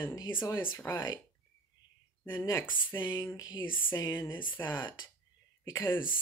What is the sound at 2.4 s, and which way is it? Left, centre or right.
Speech, left.